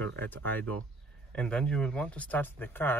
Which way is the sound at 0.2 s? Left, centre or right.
Centre.